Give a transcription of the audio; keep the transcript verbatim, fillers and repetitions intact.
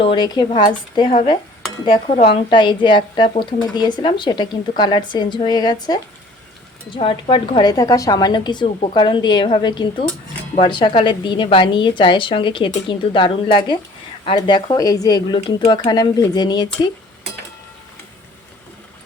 রেখে ভাজতে হবে। দেখো রংটা, এই যে একটা প্রথমে দিয়েছিলাম সেটা কিন্তু কালার চেঞ্জ হয়ে গেছে। ঝটপট ঘরে থাকা সামান্য কিছু উপকরণ দিয়ে এভাবে কিন্তু বর্ষাকালের দিনে বানিয়ে চায়ের সঙ্গে খেতে কিন্তু দারুণ লাগে। আর দেখো এই যে এগুলো কিন্তু এখানে আমি ভেজে নিয়েছি।